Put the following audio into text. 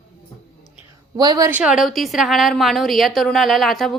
वय वर्ष 38, राहणार मानोरी या तरुणाला लाथाबुक्की.